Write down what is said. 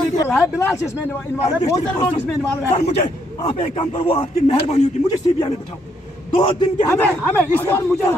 है बिलाल से इसमें इन्वॉल्व है, बहुत सारे लोग इसमें इन्वॉल्व है। सर मुझे आप एक काम करो, वो आपकी मेहरबानी होगी, मुझे सीबीआई में बिठाओ 2 दिन के हमें इस बार मुझे।